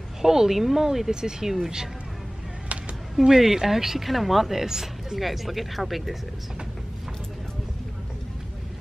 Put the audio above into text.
Holy moly, this is huge. Wait, I actually kind of want this. You guys, look at how big this is.